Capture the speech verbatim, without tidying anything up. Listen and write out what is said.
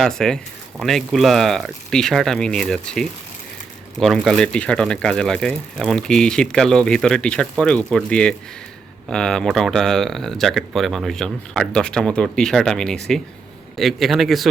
আছে অনেকগুলা T shirt আমি নিয়ে যাচ্ছি। গরমকালে টি শার্ট অনেক কাজে লাগে, এমনকি শীতকালেও ভিতরে টি শার্ট পরে উপর দিয়ে মোটা মোটা জ্যাকেট পরে মানুষজন। আট দশটা মতো টি শার্ট আমি নিছি। এখানে কিছু।